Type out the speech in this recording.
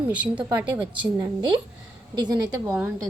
మిషన్తో పాటే వచ్చిందండి. డిజైన్ అయితే బాగుంటుంది.